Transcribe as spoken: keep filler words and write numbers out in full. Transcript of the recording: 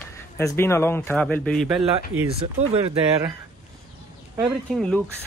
Has been a long travel. Baby Bella is over there. Everything looks